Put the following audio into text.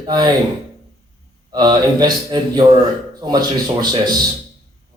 Time, invested your so much resources.